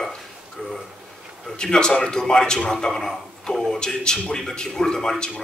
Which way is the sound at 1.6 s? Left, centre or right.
Centre.